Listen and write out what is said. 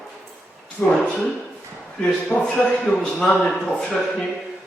Twórcy, który jest powszechnie uznany, powszechnie.